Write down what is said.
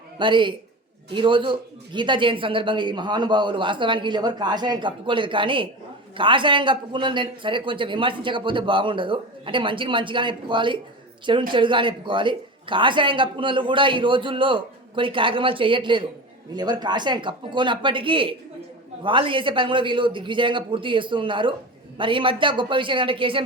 మరి ఈరోజు గీతా జయంతి సందర్భంగా ఈ మహానుభావులు వాస్తవానికి వీళ్ళు ఎవరు కాషాయం కప్పుకోలేదు, కానీ కాషాయం కప్పుకున్న నేను సరే కొంచెం విమర్శించకపోతే బాగుండదు. అంటే మంచిని మంచిగానే చెప్పుకోవాలి, చెడుని చెడుగానే చెప్పుకోవాలి. కాషాయం కప్పుకున్న వాళ్ళు కూడా ఈ రోజుల్లో కొన్ని కార్యక్రమాలు చేయట్లేదు. వీళ్ళు ఎవరు కాషాయం కప్పుకోనప్పటికీ వాళ్ళు చేసే పని కూడా వీళ్ళు దిగ్విజయంగా పూర్తి చేస్తూ ఉన్నారు. మరి ఈ మధ్య గొప్ప విషయం ఏంటంటే కేశం.